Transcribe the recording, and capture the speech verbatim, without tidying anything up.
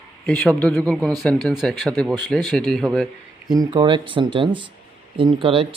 এই শব্দযুগল কোনো সেন্টেন্স একসাথে বসলে সেটি হবে incorrect sentence. Incorrect.